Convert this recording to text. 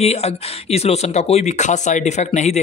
इस लोशन का कोई भी खास साइड इफेक्ट नहीं।